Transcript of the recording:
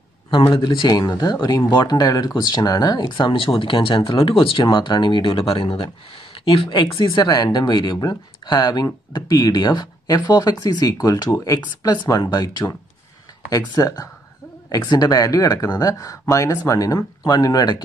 നമ്മളിതിൽ ചെയ്യുന്നത് ഒരു ഇമ്പോർട്ടന്റ് ആയുള്ളൊരു ക്വസ്റ്റ്യൻ ആണ്. എക്സാമിന് ചോദിക്കാൻ ചാൻസ് ഉള്ള ഒരു ക്വസ്റ്റ്യൻ മാത്രമാണ് ഈ വീഡിയോയിൽ പറയുന്നത്. If x is a random variable having the PDF f of x is equal to x plus 1 by 2, എക്സിന്റെ വാല്യൂ കിടക്കുന്നത് -1-നും 1-നും ഇടയ്ക്ക്.